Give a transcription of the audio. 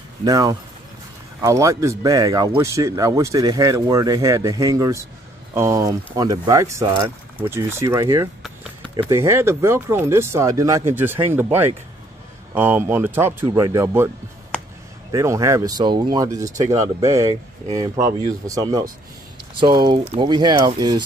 Now, I like this bag. I wish they had it where they had the hangers on the back side, which you see right here. If they had the Velcro on this side, then I can just hang the bike on the top tube right there. But they don't have it, so we wanted to just take it out of the bag and probably use it for something else. So what we have is